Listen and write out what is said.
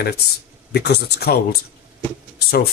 Minutes because it's cold. So.